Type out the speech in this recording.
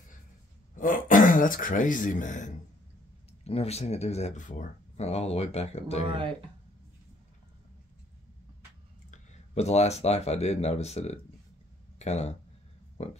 Oh, that's crazy, man. I've never seen it do that before. Not all the way back up there. Right. But the last knife I did notice that it kind of went.